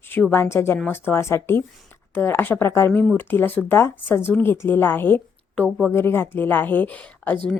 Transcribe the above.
शिवबांच्या जन्मोत्सवासाठी. तर अशा प्रकारे मी मूर्तीलासुद्धा सजून घेतलेलं आहे, टोप वगैरे घातलेला आहे. अजून.